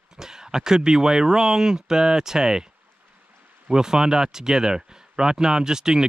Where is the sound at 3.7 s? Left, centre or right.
Centre.